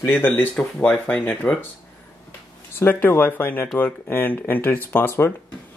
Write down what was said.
Display the list of Wi-Fi networks. Select your Wi-Fi network and enter its password.